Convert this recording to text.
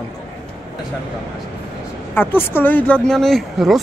A tu z kolei dla odmiany